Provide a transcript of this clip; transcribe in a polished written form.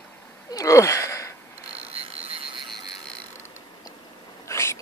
Ugh.